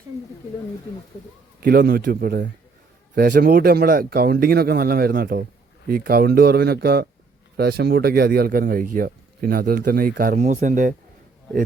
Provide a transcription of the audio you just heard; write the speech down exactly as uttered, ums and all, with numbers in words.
Kilo നൂറ്റി മുപ്പത്. Kilo നൂറ്റി മുപ്പത്. ഫാഷൻ ഫ്രൂട്ട് നമ്മുടെ കൗണ്ടിങ്ങിനൊക്കെ നല്ല വരുന്ന കേട്ടോ. ഈ കൗണ്ട് കുറവിനൊക്കെ ഫാഷൻ ഫ്രൂട്ടൊക്കെ അധികം ആൾക്കാരും കഴിക്കുക. പിന്നെ അതുപോലെ തന്നെ ഈ കർമൂസിന്റെ.